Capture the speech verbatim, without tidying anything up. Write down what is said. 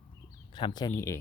ทำแค่นี้เอง